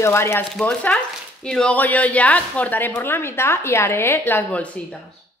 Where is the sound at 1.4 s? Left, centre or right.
Centre.